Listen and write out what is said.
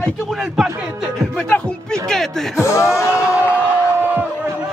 Ay, qué bueno el paquete, me trajo un piquete.